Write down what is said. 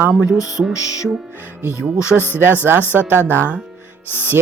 Сущу, юже связа сатана.